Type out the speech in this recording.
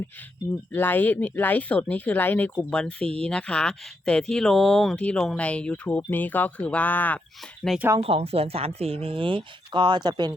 ไลฟ์สดนี้คือไลฟ์ในกลุ่มบอนสีนะคะ แต่ที่ลงใน YouTube นี้ก็คือว่าในช่องของสวนสามสีนี้ก็จะเป็น